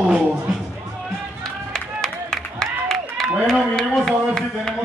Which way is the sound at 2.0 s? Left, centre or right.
Centre.